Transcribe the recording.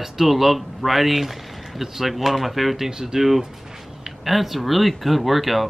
I still love riding. It's like one of my favorite things to do. And it's a really good workout.